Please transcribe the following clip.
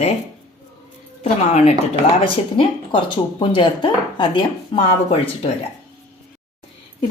ഇത്ര മാവാണ് എടുത്തിട്ടുള്ളത്. ആവശ്യത്തിന് കുറച്ച് ഉപ്പും ചേർത്ത് ആദ്യം മാവ് കുഴച്ചിട്ട് വരാം.